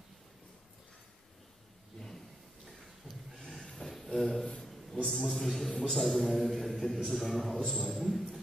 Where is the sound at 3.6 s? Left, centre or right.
Centre.